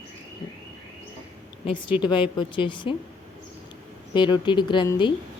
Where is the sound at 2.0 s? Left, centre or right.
Centre.